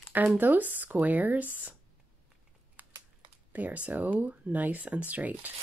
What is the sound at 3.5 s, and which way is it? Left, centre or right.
Speech, right.